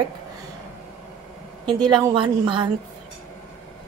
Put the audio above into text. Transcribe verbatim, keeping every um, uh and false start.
Hindi lang one month.